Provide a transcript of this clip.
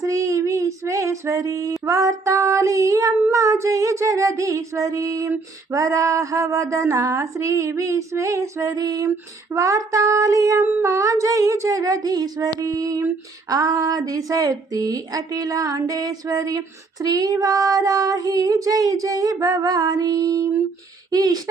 శ్రీ విశ్వేశ్వరి వార్తాలి అమ్మ జయ జగదీశ్వరి. వరాహవదన శ్రీ విశ్వేశ్వరి వార్తాలి అమ్మ జయ జగదీశ్వరి. ఆదిశక్తి అఖిలాండేశ్వరి శ్రీవారాహి జై జై భవానీ.